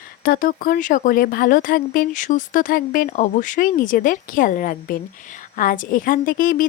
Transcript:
ততক্ষণ সকলে ভালো থাকবেন, সুস্থ থাকবেন, অবশ্যই নিজেদের খেয়াল রাখবেন। আজ এখান থেকেই।